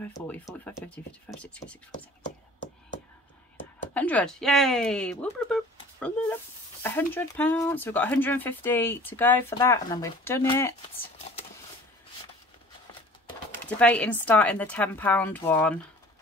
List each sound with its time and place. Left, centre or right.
0.0 s speech: centre
3.9 s speech: centre
13.7 s speech: centre